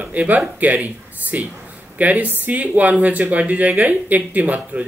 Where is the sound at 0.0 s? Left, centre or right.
Right.